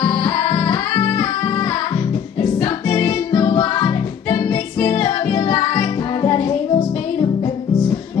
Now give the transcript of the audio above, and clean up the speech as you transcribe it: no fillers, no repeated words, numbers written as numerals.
There's something in the water that makes me love you like I got halos made of ribbons.